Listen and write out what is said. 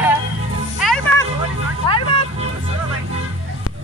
Albert! Albert!